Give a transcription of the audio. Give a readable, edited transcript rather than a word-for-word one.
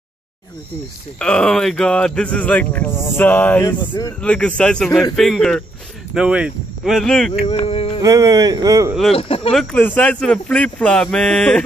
Everything is sick. Oh my god, this is like size. Look the size of my finger. No, wait. Wait, look. Wait, wait, wait, wait. Wait, wait, wait, wait, look. Look the size of a flip-flop, man.